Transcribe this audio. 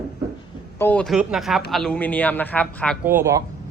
ตู้ทึบนะครับอลูมิเนียมนะครับ cargo box.